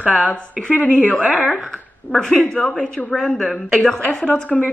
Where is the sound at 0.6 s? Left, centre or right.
Left.